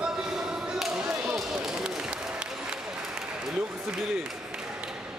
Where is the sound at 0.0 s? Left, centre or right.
Centre.